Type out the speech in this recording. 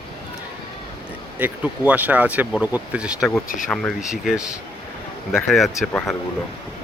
একটু কুয়াশা আছে, বড় করতে চেষ্টা করছি। সামনে ঋষিকেশ দেখা যাচ্ছে পাহাড়গুলো।